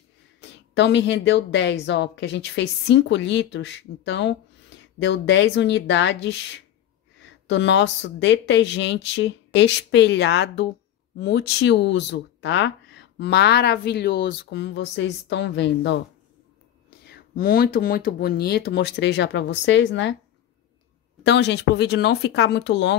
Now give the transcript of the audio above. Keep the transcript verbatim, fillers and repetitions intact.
Então, me rendeu dez, ó, porque a gente fez cinco litros, então deu dez unidades do nosso detergente espelhado multiuso, tá? Maravilhoso, como vocês estão vendo, ó. Muito, muito bonito, mostrei já pra vocês, né? Então, gente, pro vídeo não ficar muito longo,